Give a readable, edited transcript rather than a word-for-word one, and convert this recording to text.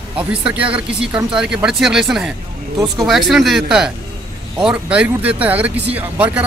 Officer के अगर किसी कर्मचारी के बड़े अच्छे रिलेशन हैं तो उसको वो एक्सीलेंट दे देता है और वेरी गुड देता है। अगर किसी वर्कर।